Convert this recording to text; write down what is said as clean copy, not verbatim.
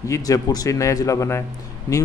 ये जयपुर से नया जिला बना है। न्यू।